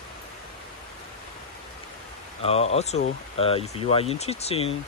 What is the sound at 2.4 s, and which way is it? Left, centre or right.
Speech, centre.